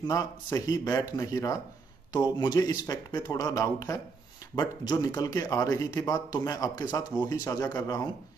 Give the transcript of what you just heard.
इतना सही बैठ नहीं रहा, तो मुझे इस फैक्ट पे थोड़ा डाउट है। बट जो निकल के आ रही थी बात तो मैं आपके साथ वो ही साझा कर रहा हूँ।